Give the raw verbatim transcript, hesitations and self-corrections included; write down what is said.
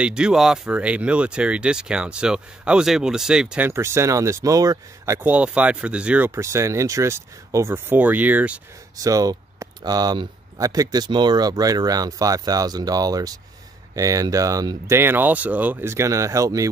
They do offer a military discount. So I was able to save ten percent on this mower. I qualified for the zero percent interest over four years. So um, I picked this mower up right around five thousand dollars. And um, Dan also is gonna help me.